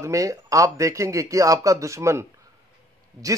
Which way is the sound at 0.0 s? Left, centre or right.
Right.